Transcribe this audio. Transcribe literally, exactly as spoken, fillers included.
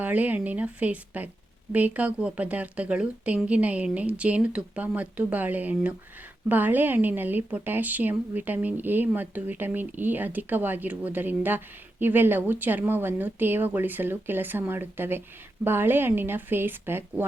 ಬಾಳೆಹಣ್ಣಿನ face pack ಬೇಕಾಗುವ ಪದಾರ್ಥಗಳು: ತೆಂಗಿನ ಎಣ್ಣೆ, ಜೇನುತುಪ್ಪ ಮತ್ತು ಬಾಳೆಹಣ್ಣು. ಬಾಳೆಹಣ್ಣಿನಲ್ಲಿ potassium, vitamin A ಮತ್ತು ವಿಟಮಿನ್ ಇ ಅಧಿಕವಾಗಿರುವುದರಿಂದ ಇವೆಲ್ಲವೂ ಚರ್ಮವನ್ನು ತೇವಗೊಳಿಸಲು ಕೆಲಸ ಮಾಡುತ್ತವೆ. ಬಾಳೆಹಣ್ಣಿನ ಫೇಸ್ ಪ್ಯಾಕ್.